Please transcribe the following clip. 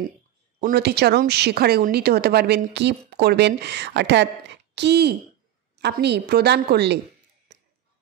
উন্নতি চরম শিখরে উন্নীত হতে পারবেন, কি করবেন, অর্থাৎ কি আপনি প্রদান করলে।